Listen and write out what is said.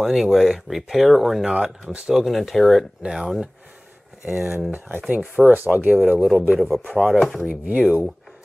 Anyway, repair or not, I'm still going to tear it down. And I think first I'll give it a little bit of a product review.